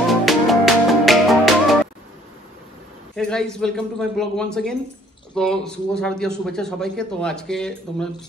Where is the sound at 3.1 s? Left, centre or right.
Centre.